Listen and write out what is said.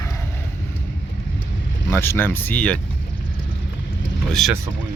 Начнемо сіяти. Ось ще з собою.